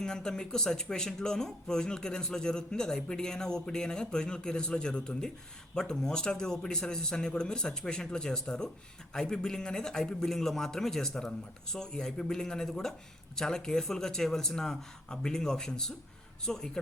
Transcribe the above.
అంతా మీకు search పేషెంట్లోను provisional క్లియరెన్స్లో జరుగుతుంది. అది ఐపీడీ అయినా ఓపీడీ అయినా కానీ ప్రొవిజనల్ క్లియరెన్స్లో జరుగుతుంది. But most of the OPD services అన్నీ కూడా మీరు సర్చ్ పేషెంట్లో చేస్తారు. ఐపీ బిల్లింగ్ అనేది ఐపీ బిల్లింగ్లో మాత్రమే చేస్తారనమాట. సో ఈ ఐపీ బిల్లింగ్ అనేది కూడా చాలా కేర్ఫుల్గా చేయవలసిన billing options. So ఇక్కడ.